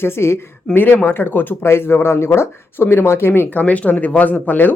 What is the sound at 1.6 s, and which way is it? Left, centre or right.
Speech, left.